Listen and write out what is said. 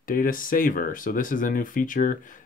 Data Saver. So this is a new feature.